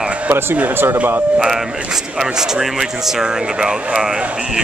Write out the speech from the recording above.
But I assume you're concerned about... I'm extremely concerned about the